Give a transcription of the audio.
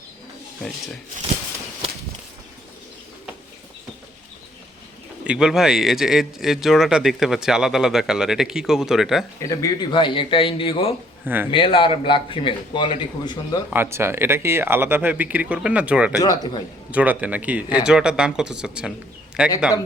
এই যে ইকবাল ভাই, এই যে এই জোড়াটা দেখতে পাচ্ছি আলাদা আলাদা কালার, এটা কি কবুতর এটা? এটা বিউটি ভাই, একটা ইন্ডিগো মেল আর black female, quality খুবই সুন্দর। আচ্ছা, এটা কি আলাদাভাবে বিক্রি করবেন না জোড়াটা? জোড়াতে ভাই। জোড়াতে নাকি? এই জোড়াটার দাম কত চাচ্ছেন? একদম।